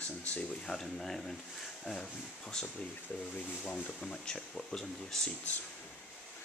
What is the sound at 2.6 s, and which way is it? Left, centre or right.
Speech, centre.